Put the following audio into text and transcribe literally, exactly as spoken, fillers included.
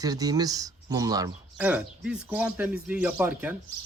Getirdiğimiz mumlar mı? Evet, biz kovan temizliği yaparken